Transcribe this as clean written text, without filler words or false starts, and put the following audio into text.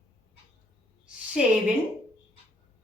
7।